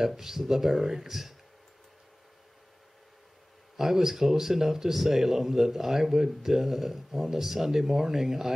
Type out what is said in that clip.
Steps of the barracks. I was close enough to Salem that I would, on a Sunday morning, I